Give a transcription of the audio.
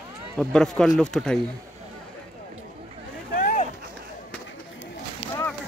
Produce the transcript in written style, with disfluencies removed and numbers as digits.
और बर्फ़ का लुत्फ़ उठाइए।